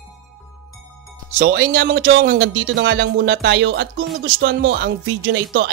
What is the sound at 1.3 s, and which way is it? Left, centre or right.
Speech, right.